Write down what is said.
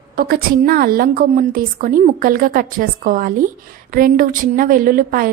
ఒక చిన్న అల్లం కొమ్మును తీసుకొని ముక్కలుగా కట్ చేసుకోవాలి. 2 చిన్న వెల్లుల్లిపాయలు.